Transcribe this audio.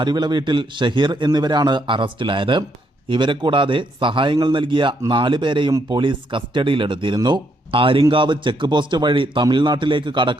അരുവിള വീട്ടിൽ ഷഹീർ എന്നിവരാണ് അറസ്റ്റിലായത്. ഇവരെ കൂടാതെ സഹായങ്ങൾ നൽകിയ 4 പേരെയും പോലീസ് കസ്റ്റഡിയിലെടുത്തിരുന്നു. ആര്യങ്കാവ് ചെക്ക് പോസ്റ്റ് വഴി തമിഴ്നാട്ടിലേക്ക്.